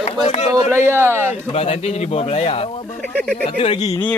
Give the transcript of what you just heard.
Emas di bawah belayar. Sebab tadi jadi bawah belayar. Satu lagi ni.